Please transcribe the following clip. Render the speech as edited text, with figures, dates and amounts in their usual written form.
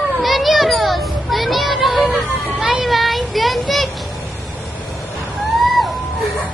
Dönüyoruz. Dönüyoruz. Bay bay. Döndük.